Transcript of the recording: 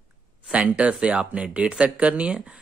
Centre से आपने date set करनी है।